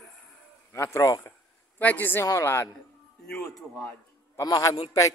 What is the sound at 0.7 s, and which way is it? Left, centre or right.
Speech, left.